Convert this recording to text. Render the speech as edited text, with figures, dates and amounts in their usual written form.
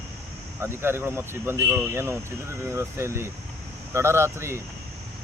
ಅಧಿಕಾರಿಗಳು ಮತ್ತು ಸಿಬ್ಬಂದಿಗಳು ಏನು ಚಿದ್ರಿ ರಸ್ತೆಯಲ್ಲಿ ತಡರಾತ್ರಿ.